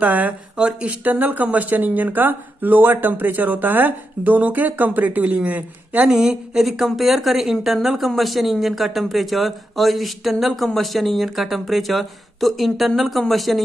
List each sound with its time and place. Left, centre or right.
0.0 s a woman's voice: right
0.6 s speech: centre
0.8 s a woman's voice: right
6.0 s speech: centre